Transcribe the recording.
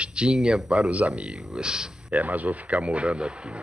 Festinha para os amigos. É, mas vou ficar morando aqui.